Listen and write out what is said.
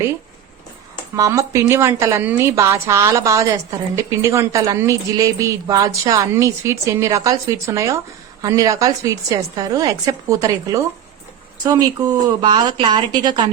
మా అమ్మ పిండి వంటలన్నీ చాలా బాగా చేస్తారండి. పిండి వంటలన్నీ, జిలేబీ, బాద్షా, అన్ని స్వీట్స్, ఎన్ని రకాల స్వీట్స్ ఉన్నాయో అన్ని రకాల స్వీట్స్ చేస్తారు, ఎక్సెప్ట్ పూతరేకులు. సో మీకు బాగా క్లారిటీగా.